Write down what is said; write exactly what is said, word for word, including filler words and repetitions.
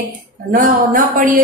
ન ન પડી.